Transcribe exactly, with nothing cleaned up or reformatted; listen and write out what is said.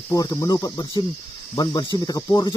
Por te menupat ban sim ban ban sim ita ka por.